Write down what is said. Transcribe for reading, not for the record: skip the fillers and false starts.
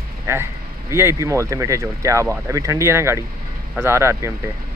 VIP माहौल थे मीठे चौल, क्या बात है। अभी ठंडी है ना गाड़ी, 1000 RPM पे।